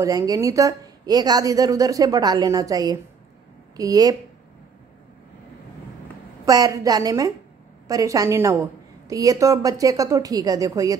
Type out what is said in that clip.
हो जाएंगे, नहीं तो एक आध इधर उधर से बढ़ा लेना चाहिए कि ये पैर जाने में परेशानी ना हो। तो ये तो बच्चे का तो ठीक है, देखो ये।